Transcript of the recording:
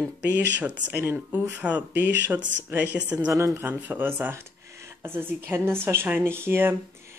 B-Schutz, einen UVB-Schutz, welches den Sonnenbrand verursacht. Also Sie kennen das wahrscheinlich hier.